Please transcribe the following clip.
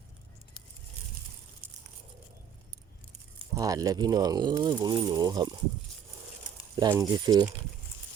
พลาดแล้วพี่น้องเอ้ย บ่มีหนูครับ ลั่นซื่อๆ